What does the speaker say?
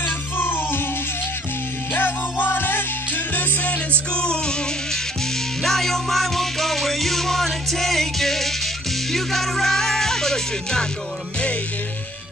Fools. You never wanted to listen in school. Now your mind won't go where you wanna take it. You got a ride, but you're not gonna make it.